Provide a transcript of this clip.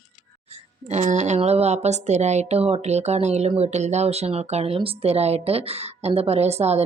ഞങ്ങൾ വാപ്പ സ്ഥിരമായിട്ട് ഹോട്ടലിലേക്കാണെങ്കിലും വീട്ടിലത്തെ ആവശ്യങ്ങൾക്കാണെങ്കിലും സ്ഥിരമായിട്ട് എന്താ പറയുക, സാധനം.